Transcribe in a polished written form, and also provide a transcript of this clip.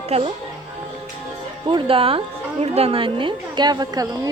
Bakalım. Buradan, buradan anne. Gel bakalım.